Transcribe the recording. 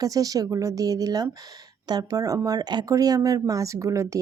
আছে সেগুলো দিয়ে দিলাম। তারপর আমার অ্যাকোয়ারিয়ামের মাছগুলো দিয়ে।